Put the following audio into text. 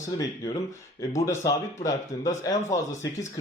Bekliyorum. Burada sabit bıraktığında en fazla 8.